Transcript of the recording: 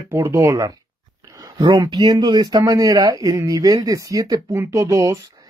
Por dólar, rompiendo de esta manera el nivel de 7.2.